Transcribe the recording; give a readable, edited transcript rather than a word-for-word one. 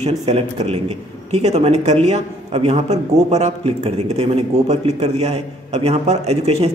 Select कर लेंगे। ठीक है, तो मैंने कर लिया। अब यहाँ पर गो पर आप क्लिक कर देंगे, तो ये मैंने गो पर क्लिक कर दिया है। अब यहाँ पर एजुकेशन।